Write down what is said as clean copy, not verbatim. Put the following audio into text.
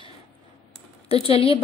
तो चलिए।